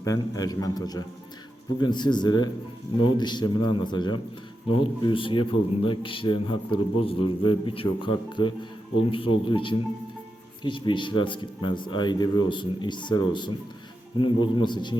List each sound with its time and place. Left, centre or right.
0.0 s a man's voice: centre